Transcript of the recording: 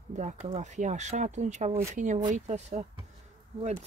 Dacă va fi așa, atunci voi fi nevoită să văd.